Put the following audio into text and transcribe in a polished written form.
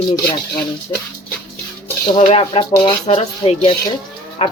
જ રાખવાની છે. તો હવે આપણા પૌવા સરસ થઈ ગયા છે.